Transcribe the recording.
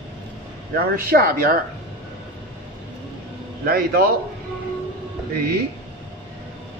然后是下边来一刀，哎。